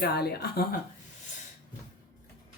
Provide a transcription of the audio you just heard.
Italia.